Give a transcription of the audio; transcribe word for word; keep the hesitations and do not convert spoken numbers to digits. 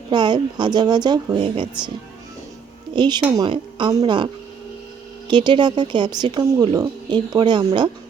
প্রায় ভাজা ভাজা হয়ে গেছে। এই সময় আমরা কেটে রাখা ক্যাপসিকামগুলো এরপরে আমরা।